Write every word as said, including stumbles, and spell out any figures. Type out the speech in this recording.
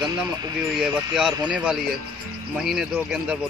गंदम उगी हुई है, वह तैयार होने वाली है, महीने दो के अंदर वो।